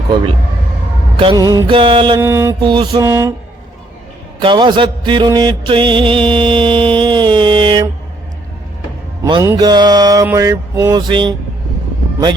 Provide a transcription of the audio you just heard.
கோவில். கங்காளன் பூசும் கவசத்திருநீற்றை மங்காமல் பூசி.